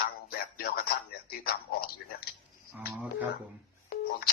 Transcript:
แบบเดียวกับท่านเนี่ยที่ทำออกอยู่เนี่ย อ๋อครับผม ผม